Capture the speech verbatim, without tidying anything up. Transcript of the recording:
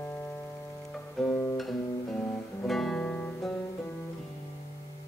(no speech)